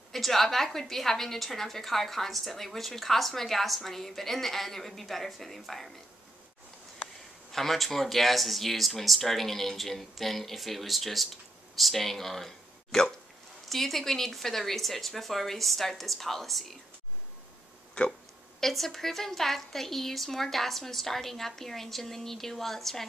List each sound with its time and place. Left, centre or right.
0.1 s a woman's voice: centre
7.5 s speech: centre
18.0 s speech: left
18.6 s a woman's voice: centre